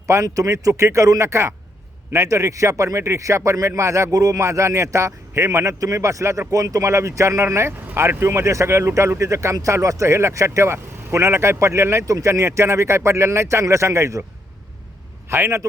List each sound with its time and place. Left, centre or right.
0.1 s speech: right
15.3 s a man's voice: right